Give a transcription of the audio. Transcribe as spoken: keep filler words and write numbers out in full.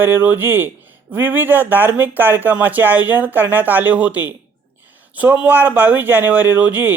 रोजी विविध धार्मिक कार्यक्रमाचे आयोजन करण्यात आले होते. सोमवार बावीस जानेवारी रोजी.